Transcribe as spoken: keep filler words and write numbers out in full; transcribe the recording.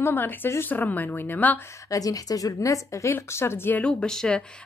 ما غنحتاجوش الرمان، وإنما غادي نحتاجو البنات غير القشر ديالو باش.